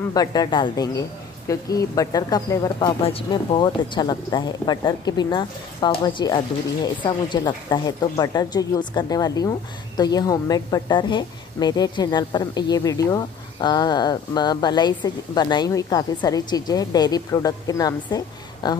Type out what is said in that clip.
Butter डाल देंगे, क्योंकि बटर का फ्लेवर पाव भाजी में बहुत अच्छा लगता है। बटर के बिना पाव भाजी अधूरी है, ऐसा मुझे लगता है। तो बटर जो यूज़ करने वाली हूँ तो ये होममेड बटर है। मेरे चैनल पर ये वीडियो मलाई से बनाई हुई काफ़ी सारी चीज़ें हैं डेयरी प्रोडक्ट के नाम से।